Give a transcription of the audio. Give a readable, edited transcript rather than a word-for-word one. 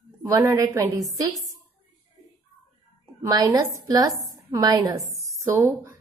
126 minus plus minus. So